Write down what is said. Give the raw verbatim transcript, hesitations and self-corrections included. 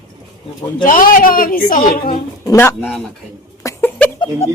জয় বাবা বিশ্বকর্মা। না। না না, খাই।